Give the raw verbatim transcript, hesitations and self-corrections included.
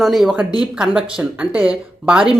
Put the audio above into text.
ఒక deep convection అంటే భారీ.